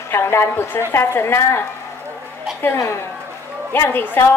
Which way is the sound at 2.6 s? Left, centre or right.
Left.